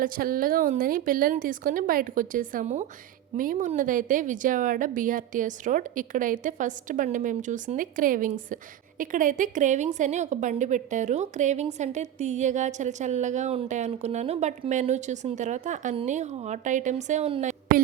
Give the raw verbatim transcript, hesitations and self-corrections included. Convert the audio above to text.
చల్లగా ఉందని పిల్లల్ని తీసుకొని బయటకు వచ్చేసాము. మేమున్నదైతే విజయవాడ బీఆర్టీఎస్ రోడ్. ఇక్కడైతే ఫస్ట్ బండి మేము చూసింది క్రేవింగ్స్. ఇక్కడైతే క్రేవింగ్స్ అని ఒక బండి పెట్టారు. క్రేవింగ్స్ అంటే తీయగా చల్ల చల్లగా ఉంటాయి అనుకున్నాను. బట్ మెనూ చూసిన తర్వాత అన్నీ హాట్ ఐటమ్సే ఉన్నాయి.